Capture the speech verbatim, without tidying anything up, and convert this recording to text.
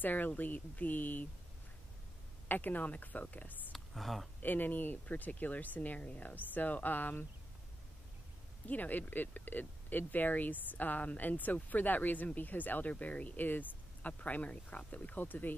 Necessarily the economic focus Uh-huh. in any particular scenario. So, um, you know, it, it, it, it varies. Um, and so for that reason, because elderberry is a primary crop that we cultivate.